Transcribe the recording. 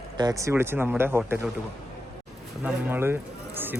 Taxi വിളിച്ച് നമ്മുടെ ഹോട്ടലിലോട്ട് പോകും. നമ്മൾ.